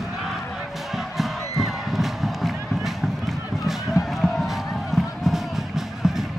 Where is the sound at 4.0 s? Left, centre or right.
Left.